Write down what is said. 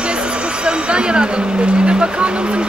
Ücretsiz kurslarımızdan yararlanabileceği ve bakanlığımızın